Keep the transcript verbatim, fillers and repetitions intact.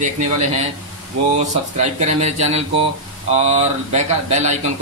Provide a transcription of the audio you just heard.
देखने वाले हैं वो सब्सक्राइब करें मेरे चैनल को और बेल आइकन को।